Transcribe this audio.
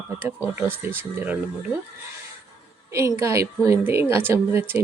అయితే ఫొటోస్ తీసింది 2-3. ఇంకా అయిపోయింది. ఇంకా చెంబు తెచ్చి.